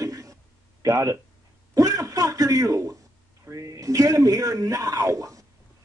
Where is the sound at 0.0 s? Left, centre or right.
Right.